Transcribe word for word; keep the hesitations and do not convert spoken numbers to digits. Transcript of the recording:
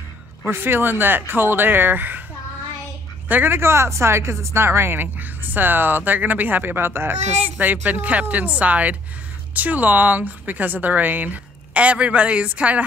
We're feeling that cold air. They're gonna go outside 'cause it's not raining. So they're gonna be happy about that 'cause they've been kept inside too long because of the rain. Everybody's kinda